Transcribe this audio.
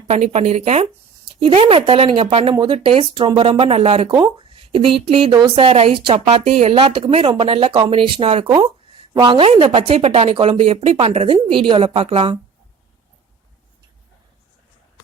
பண்ணியிருக்கேன். இதே மெத்தடில் நீங்கள் பண்ணும்போது டேஸ்ட் ரொம்ப ரொம்ப நல்லாயிருக்கும். இது இட்லி, தோசை, ரைஸ், சப்பாத்தி எல்லாத்துக்குமே ரொம்ப நல்ல காம்பினேஷனாக இருக்கும். வாங்க இந்த பச்சை பட்டாணி குழம்பு எப்படி பண்ணுறதுன்னு வீடியோவில் பார்க்கலாம்.